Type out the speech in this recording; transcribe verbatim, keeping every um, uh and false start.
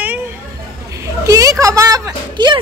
কি খবৰ? কি?